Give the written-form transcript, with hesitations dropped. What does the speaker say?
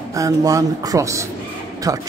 And one cross touch.